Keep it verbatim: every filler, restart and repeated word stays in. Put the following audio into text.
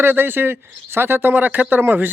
દઈ છે, સાથે તમારા ખેતરમાં.